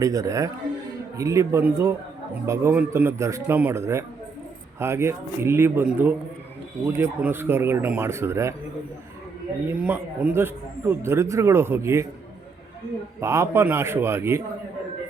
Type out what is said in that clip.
ಮಾಡಿದ್ದಾರೆ. ಇಲ್ಲಿ ಬಂದು ಭಗವಂತನ ದರ್ಶನ ಮಾಡಿದ್ರೆ, ಹಾಗೆ ಇಲ್ಲಿ ಬಂದು ಪೂಜೆ ಪುನಸ್ಕಾರಗಳನ್ನ ಮಾಡಿಸಿದ್ರೆ ನಿಮ್ಮ ಒಂದಷ್ಟು ದರಿದ್ರಗಳು ಹೋಗಿ ಪಾಪ ನಾಶವಾಗಿ.